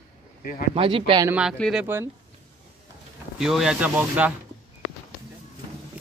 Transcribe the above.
माझी पॅन्ट माखली रे पण. यो याचा बोगदा.